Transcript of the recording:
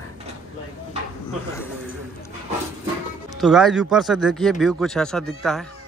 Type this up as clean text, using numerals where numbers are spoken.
तो गाइस ऊपर से देखिए व्यू कुछ ऐसा दिखता है।